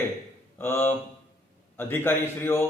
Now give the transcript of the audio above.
અધિકારીશ્રીઓ.